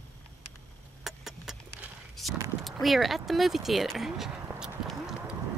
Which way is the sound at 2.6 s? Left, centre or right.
Centre.